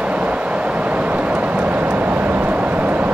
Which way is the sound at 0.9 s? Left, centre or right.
Right.